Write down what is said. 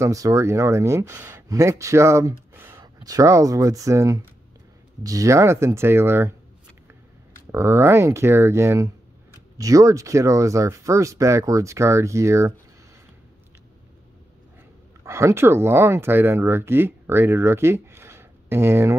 Some sort, you know what I mean? Nick Chubb, Charles Woodson, Jonathan Taylor, Ryan Kerrigan, George Kittle is our first backwards card here. Hunter Long, tight end rookie, rated rookie. And